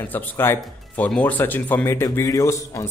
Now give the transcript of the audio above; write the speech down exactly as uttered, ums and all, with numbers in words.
And subscribe for more such informative videos on.